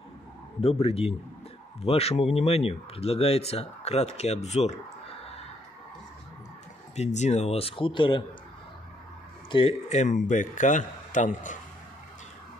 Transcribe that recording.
Добрый день! Вашему вниманию предлагается краткий обзор бензинового скутера ТМБК «Танк».